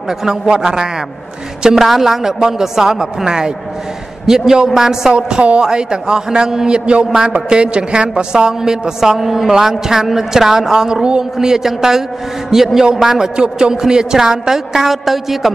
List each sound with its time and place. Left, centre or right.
0.2 s a man's voice: centre
5.1 s a man's voice: right; by 15.5 s centre